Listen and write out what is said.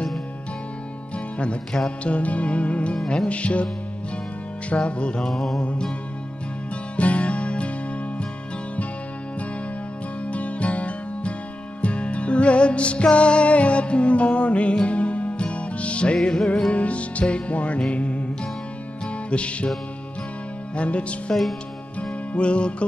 And the captain and ship traveled on. Red sky at morning, sailors take warning, the ship and its fate will.